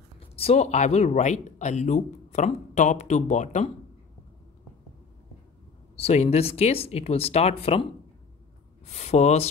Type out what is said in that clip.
So I will write a loop from top to bottom. So in this case, it will start from first